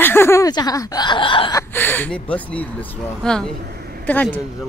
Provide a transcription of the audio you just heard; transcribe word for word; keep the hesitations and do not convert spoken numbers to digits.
자. 근데 버스 리스라. 어. 뜨간.